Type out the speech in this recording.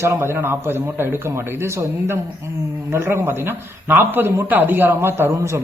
பார்த்தீங்கன்னா 40 மூட்டை எடுக்க மாட்டேங்குது. ஸோ இந்த நெல் ரகம் பார்த்தீங்கன்னா 40 மூட்டை அதிகாரமாக தரும்னு சொல்லி.